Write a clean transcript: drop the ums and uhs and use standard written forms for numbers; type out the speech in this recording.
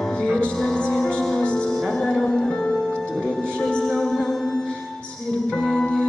Wieczna wdzięczność dla narodu, który przyznał nam cierpienie.